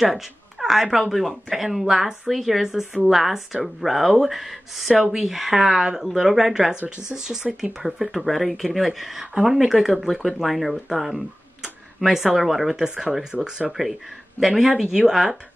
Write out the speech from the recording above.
Judge. I probably won't. And lastly, here's this last row. So we have Little Red Dress, which is just like the perfect red. Are you kidding me? Like, I want to make like a liquid liner with micellar water with this color because it looks so pretty. Then we have You Up.